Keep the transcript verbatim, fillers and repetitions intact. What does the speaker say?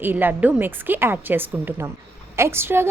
ఈ లడ్డు మిక్స్కి యాడ్ చేసుకుంటున్నాం. ఎక్స్ట్రాగా.